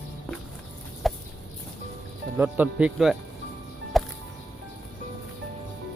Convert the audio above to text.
รดต้นพริกด้วย